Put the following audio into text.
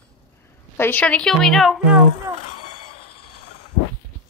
Okay, he's trying to kill me. No, no, no.